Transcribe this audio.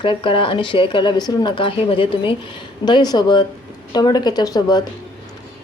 Subscribe करा आणि share करायला विसरू नका. हे भजे तुम्ही दहीसोबत, टोमॅटो केचपसोबत.